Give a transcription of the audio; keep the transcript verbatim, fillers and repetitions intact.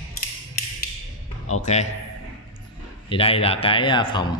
Ok, thì đây là cái phòng.